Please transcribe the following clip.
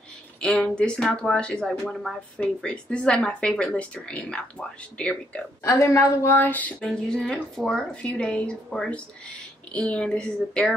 And this mouthwash is like one of my favorites. This is like my favorite Listerine mouthwash. There we go. Other mouthwash, been using it for a few days, of course. And this is the